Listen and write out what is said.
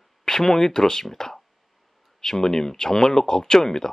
피멍이 들었습니다. 신부님, 정말로 걱정입니다.